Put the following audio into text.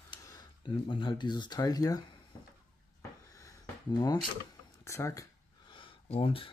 Dann nimmt man halt dieses Teil hier. No, zack. Und